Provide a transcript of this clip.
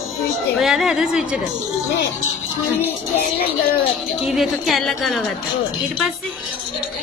ඔයාද හැදුවේ ස්විච් එක? නෑ. ටීවී කෑල්ලක් ගලවගත්තා. ටීවී එක කෑල්ලක් ගලවගත්තා. ඊට පස්සේ?